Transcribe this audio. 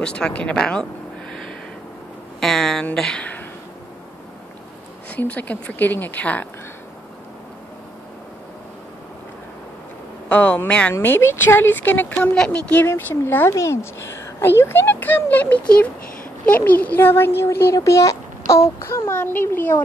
Was talking about. And seems like I'm forgetting a cat. Oh man, maybe Charlie's gonna come let me give him some lovin's. Are you gonna come let me love on you a little bit? Oh, come on, leave Leo.